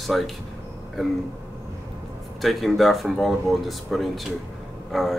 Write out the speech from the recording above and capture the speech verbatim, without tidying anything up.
Like, and taking that from volleyball and just putting into uh,